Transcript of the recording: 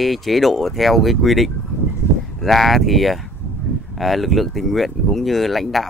Chế độ theo cái quy định ra thì lực lượng tình nguyện cũng như lãnh đạo.